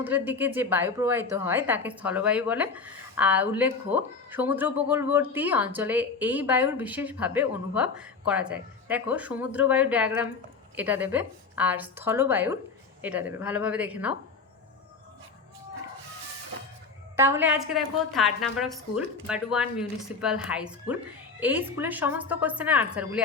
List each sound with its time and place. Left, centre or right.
0.0 s a woman's voice: centre
17.2 s a woman's voice: centre